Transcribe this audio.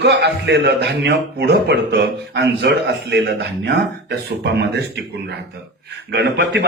असलेलं धान्य पुढं पडतं आणि जड असलेलं धान्य त्या सुपामध्येच टिकून राहतं. गणपती.